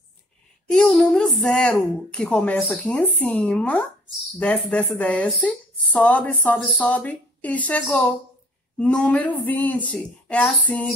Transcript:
E o número 0, que começa aqui em cima, desce, desce, desce, sobe, sobe, sobe e chegou. Número 20. É assim.